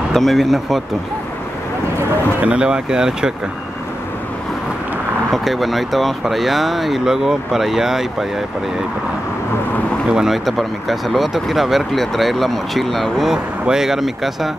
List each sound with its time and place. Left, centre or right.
0.1 s speech: centre
2.4 s speech: centre
5.3 s speech: centre
10.0 s speech: centre
10.3 s speech: centre
13.3 s speech: centre